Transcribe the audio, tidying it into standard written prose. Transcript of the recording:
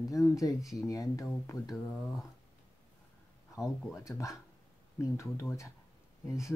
反正这几年都不得好果子吧，命途多舛，也是。